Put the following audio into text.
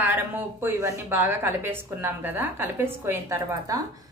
కారము, ఉప్పు ఇవన్నీ బాగా కలిపేసుకున్నాం కదా. కలిపేసుకున్న తర్వాత